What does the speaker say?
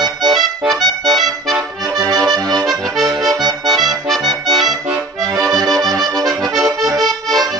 (no speech)